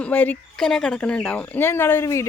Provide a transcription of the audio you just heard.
വരിക്കനെ കിടക്കണുണ്ടാവും. ഞാൻ ഇന്നാളെ ഒരു വീഡിയോ.